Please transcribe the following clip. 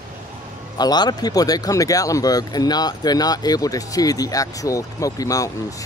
A lot of people, they come to Gatlinburg and they're not able to see the actual Smoky Mountains.